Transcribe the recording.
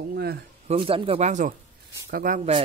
Cũng hướng dẫn các bác rồi. Các bác về.